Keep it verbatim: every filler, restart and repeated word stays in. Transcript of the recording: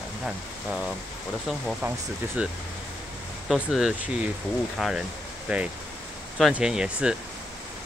你看，呃，我的生活方式就是都是去服务他人，对，赚钱也是。